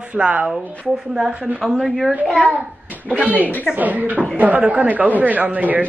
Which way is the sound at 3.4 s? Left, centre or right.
Left.